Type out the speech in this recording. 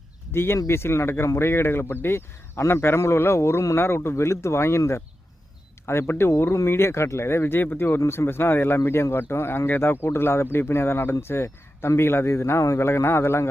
டிஎன்பிஎஸ்சியில் நடக்கிற முறைகேடுகளை பற்றி அண்ணன் பெரம்பலூரில் ஒரு மணி நேரம் விட்டு வெளுத்து வாங்கியிருந்தார். அதை பற்றி ஒரு மீடியா காட்டல. இதே விஜயை பற்றி ஒரு நிமிஷம் பேசினா அது எல்லா மீடியாவும் காட்டும். அங்கே ஏதாவது கூட்டத்தில் அதை எப்படி இப்படின்னு ஏதாவது நடந்துச்சு, தம்பிகள் அது இதுனா அவன் விலகுனா அதெல்லாம்.